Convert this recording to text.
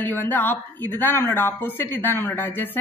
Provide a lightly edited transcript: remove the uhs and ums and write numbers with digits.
வந்து இதுதான் நம்மளோட ஆப்போசிட், இதுதான் நம்மளோட அட்ஜசன்ட்.